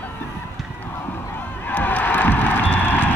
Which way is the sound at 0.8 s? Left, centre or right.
Left.